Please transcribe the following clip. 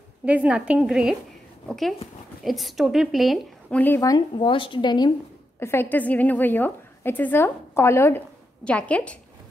There's nothing great. Okay, it's total plain. Only one washed denim effect is given over here. It is a collared jacket.